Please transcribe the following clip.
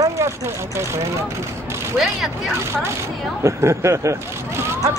고양이 아트 할까요? 고양이 아트. 고양이 아트요? 잘하시네요.